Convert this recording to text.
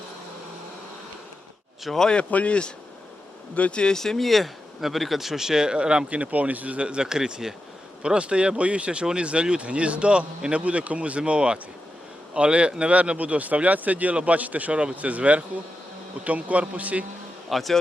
Чого я поліз до цієї сім'ї, наприклад, що ще рамки не повністю закриті. Просто я боюся, що вони зальють гніздо і не буде кому зимувати. Але, напевно, буду оставляти це діло, бачите, що робиться зверху у тому корпусі. А це.